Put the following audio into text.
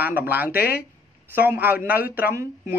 បានដំឡើងទេ សូមឲ្យនៅត្រឹម